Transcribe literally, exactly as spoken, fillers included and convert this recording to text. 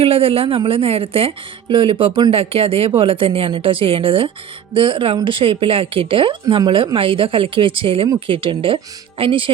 ഉള്ളതെല്ലാം നമ്മൾ നേരത്തെ ലോലിപോപ്പ് ഉണ്ടാക്കി അതേപോലെ തന്നെയാണ് കേട്ടോ ചെയ്യേണ്ടത്. ഇത് റൗണ്ട് ഷേപ്പിലാക്കിയിട്ട് നമ്മൾ മൈദ കലക്കി വെച്ചതിൽ മുക്കിയിട്ടുണ്ട്. അതിന്.